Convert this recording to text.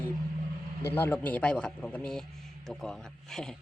เล็ดลอดหลบหนีไปบ่ครับ ผมก็มีตัวกรองครับ